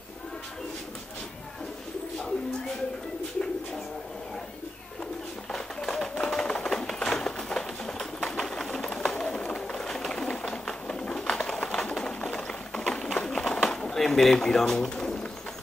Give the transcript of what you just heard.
سارے میرے ویراں نوں۔